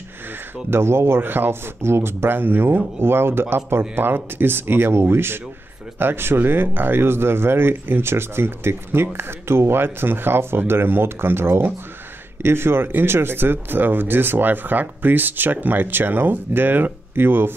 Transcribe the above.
The lower half looks brand new, while the upper part is yellowish. Actually, I used a very interesting technique to whiten half of the remote control. If you are interested of this life hack, please check my channel. There you will